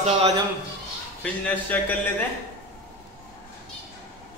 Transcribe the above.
आज हम fish nest check कर लेते हैं।